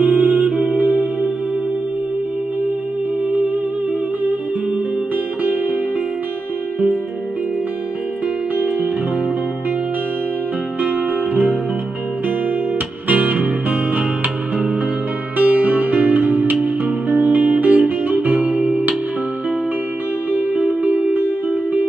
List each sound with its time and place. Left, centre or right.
0.0 s music: right
8.5 s music: right
12.7 s music: right
18.6 s music: right
20.3 s music: right